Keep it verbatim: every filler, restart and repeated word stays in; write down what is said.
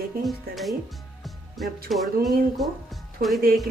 देखें इस तरह ही मैं अब छोड़ दूंगी इनको थोड़ी देर के।